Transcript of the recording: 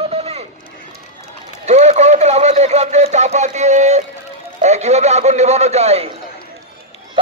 জোরে করতালি। আমরা দেখলাম যে চাপা দিয়ে কিভাবে আগুন নেভানো যায়।